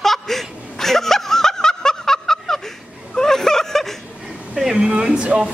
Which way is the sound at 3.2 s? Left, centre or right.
Centre.